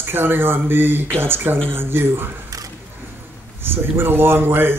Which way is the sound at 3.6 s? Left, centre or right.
Right.